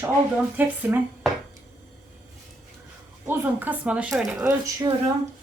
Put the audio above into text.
Olduğum tepsimin uzun kısmını şöyle ölçüyorum.